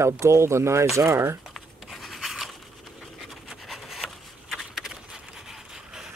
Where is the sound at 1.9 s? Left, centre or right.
Centre.